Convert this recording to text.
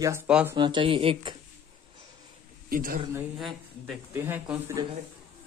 आसपास होना चाहिए एक, इधर नहीं है, देखते हैं कौन सी जगह है।